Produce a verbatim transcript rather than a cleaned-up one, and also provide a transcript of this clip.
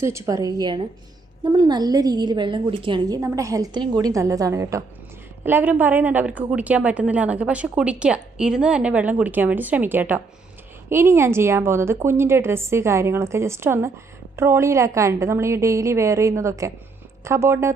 വെച്ച് പറയുകയാണ്, നമ്മൾ നല്ല രീതിയിൽ വെള്ളം കുടിക്കുകയാണെങ്കിൽ നമ്മുടെ ഹെൽത്തിനും കൂടി നല്ലതാണ് കേട്ടോ. എല്ലാവരും പറയുന്നുണ്ട് അവർക്ക് കുടിക്കാൻ പറ്റുന്നില്ല എന്നൊക്കെ, പക്ഷെ കുടിക്കുക, ഇരുന്ന് തന്നെ വെള്ളം കുടിക്കാൻ വേണ്ടി ശ്രമിക്കുക കേട്ടോ. ഇനി ഞാൻ ചെയ്യാൻ പോകുന്നത് കുഞ്ഞിന്റെ ഡ്രസ്സ് കാര്യങ്ങളൊക്കെ ജസ്റ്റ് ഒന്ന് ട്രോളിയിലാക്കാനുണ്ട്. നമ്മൾ ഈ ഡെയിലി വെയർ ചെയ്യുന്നതൊക്കെ കബോർഡിനകത്ത്.